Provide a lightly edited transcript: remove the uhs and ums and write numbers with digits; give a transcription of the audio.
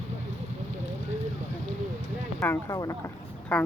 ทางเข้านะคะ ทาง